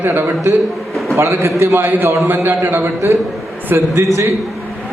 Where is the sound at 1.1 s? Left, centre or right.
Right.